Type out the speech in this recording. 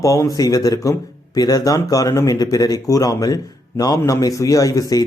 பாவம் செய்வதற்கும் பிறர்தான் காரணம் என்று பிறரை கூறாமல் நாம் நம்மை சுய ஆய்வு செய்து.